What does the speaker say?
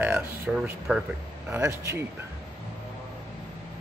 Service perfect. Now that's cheap.